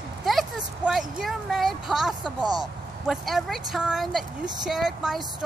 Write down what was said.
This is what you made possible with every time that you shared my story.